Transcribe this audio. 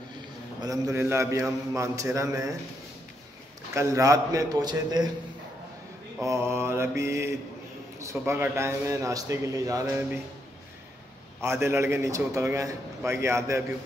अल्हम्दुलिल्लाह अभी हम मानसेरा में हैं। कल रात में पहुँचे थे और अभी सुबह का टाइम है, नाश्ते के लिए जा रहे हैं। अभी आधे लड़के नीचे उतर गए, बाकी आधे अभी।